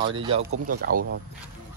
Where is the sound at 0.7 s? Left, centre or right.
Right.